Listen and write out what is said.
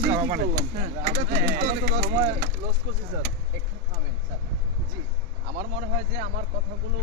Loss করছি sir. একটু থামেন স্যার। জি। আমার মনে হয় যে আমার কথাগুলো।